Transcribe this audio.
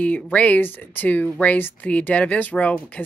Raised to raise the dead of Israel, because